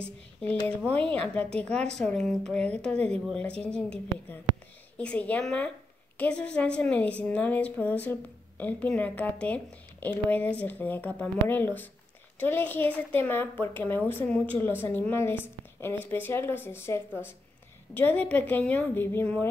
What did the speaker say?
Y les voy a platicar sobre mi proyecto de divulgación científica y se llama ¿Qué sustancias medicinales produce el pinacate Eloides de Tlayacapan, Morelos? Yo elegí ese tema porque me gustan mucho los animales, en especial los insectos. Yo de pequeño viví en Morelos.